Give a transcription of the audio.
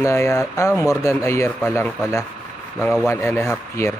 Na more than a year pa lang pala. Mga 1.5 year.